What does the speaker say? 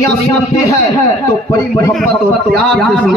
सुनती है तो बड़ी मोहब्बत और प्यार से।